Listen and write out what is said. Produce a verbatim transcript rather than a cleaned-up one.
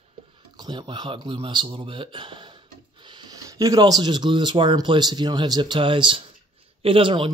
Clean up my hot glue mess a little bit. You could also just glue this wire in place if you don't have zip ties. It doesn't really